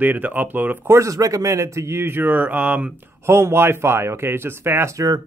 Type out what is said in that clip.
Data to upload. Of course, it's recommended to use your home Wi-Fi, okay? It's just faster.